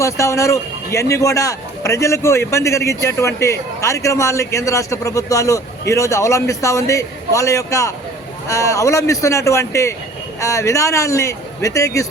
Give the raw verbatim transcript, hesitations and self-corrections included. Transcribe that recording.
వస్తూ ఉన్నారు. ఇవన్నీ కూడా ప్రజలకు ఇబ్బంది కలిగించేటువంటి కార్యక్రమాలని కేంద్ర రాష్ట్ర ప్రభుత్వాలు ఈరోజు అవలంబిస్తూ ఉంది. వాళ్ళ యొక్క ఆ, అవలంబిస్తున్నటువంటి ఆ, విధానాల్ని వ్యతిరేకిస్తూ.